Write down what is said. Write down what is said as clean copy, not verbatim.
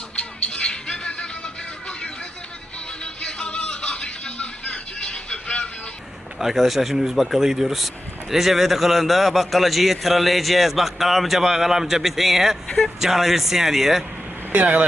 Arkadaşlar, şimdi biz bakkala gidiyoruz. Recep İvedik kılığında bakkalacıyı trolleyeceğiz. Bakkal amca, bakkal amca, bir tane cigara versin ya diye. Arkadaşlar.